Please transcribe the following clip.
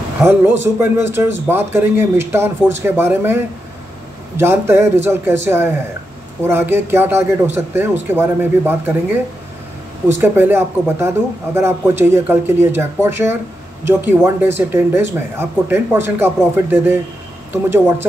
Hello super investors, बात करेंगे मिष्टान foods के बारे में। जानते हैं रिजल्ट कैसे आए हैं और आगे क्या टारगेट हो सकते हैं उसके बारे में भी बात करेंगे। उसके पहले आपको बता दूं, अगर आपको चाहिए कल के लिए जैकपॉट शेयर जो कि 1 डे से 10 डेज में आपको 10% का प्रॉफिट दे दे, तो मुझे व्हाट्सएप।